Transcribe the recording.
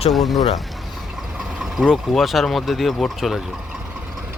বন্ধুরা, পুরো কুয়াশার মধ্যে দিয়ে বোট চলেছে।